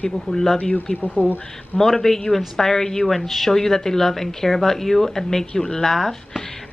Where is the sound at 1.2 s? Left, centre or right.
Left.